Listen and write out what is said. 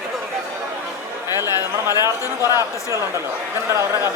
അല്ല, നമ്മുടെ മലയാളത്തിൽ നിന്ന് കുറേ ആർട്ടിസ്റ്റുകളുണ്ടല്ലോ, എങ്ങനെയുണ്ട് അവരുടെ?